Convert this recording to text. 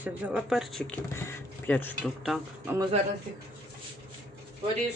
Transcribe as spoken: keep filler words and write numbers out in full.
Я взяла перчиків п'ять штук, так. А ми зараз їх поріжемо.